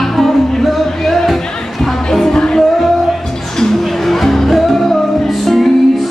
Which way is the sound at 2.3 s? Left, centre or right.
Left.